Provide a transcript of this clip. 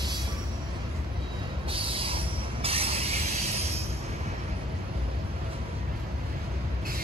(no speech)